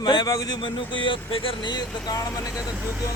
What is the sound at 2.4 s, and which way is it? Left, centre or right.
Speech, left.